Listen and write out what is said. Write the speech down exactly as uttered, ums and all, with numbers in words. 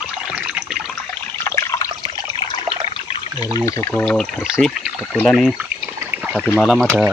Airnya cukup bersih. Kebetulan nih tadi malam ada.